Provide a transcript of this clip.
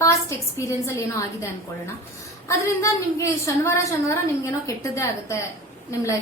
Past experience ಅಲ್ಲಿ ಏನೋ ಆಗಿದೆ ಅನ್ಕೊಳ್ಳೋಣ. ಅದರಿಂದ ನಿಮ್ಗೆ ಶನಿವಾರ ಶನಿವಾರ ನಿಮ್ಗೇನೋ ಕೆಟ್ಟದ್ದೇ ಆಗುತ್ತೆ ನಿಮ್ ಲೈಫ್.